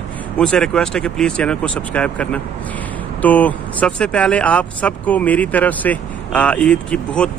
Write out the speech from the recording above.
उनसे रिक्वेस्ट है कि प्लीज़ चैनल को सब्सक्राइब करना। तो सबसे पहले आप सबको मेरी तरफ से ईद की बहुत।